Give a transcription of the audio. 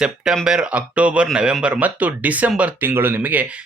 September, October, November ಮತ್ತು December ತಿಂಗಳು ನಿಮಗೆ.